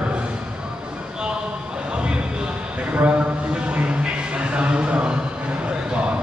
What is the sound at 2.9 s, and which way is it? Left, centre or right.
Speech, right.